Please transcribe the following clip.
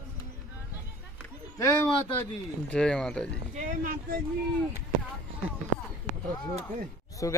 जय माता दी. जय माताजी. जय माताजी. सो.